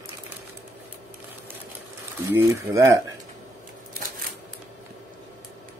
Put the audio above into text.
Yay for that.